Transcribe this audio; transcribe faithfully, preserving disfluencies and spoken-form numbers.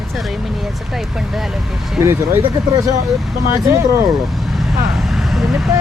ചെറിയ miniature type ഉണ്ട് Alocasia. Miniature. ഇതൊക്കെ എത്ര മാക്സിമം എത്ര ഉള്ളൂ? ആ, ഇതിനിപ്പോ.